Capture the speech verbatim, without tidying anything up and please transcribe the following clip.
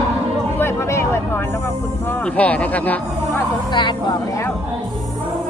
ลูกช่วยพ่อแม่อวยพรแล้วก็คุณพ่อ พี่พ่อนะครับเนาะ พ่อสงกรานต์บอกแล้ว